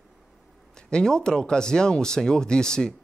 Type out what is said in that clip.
Em outra ocasião, o Senhor disse: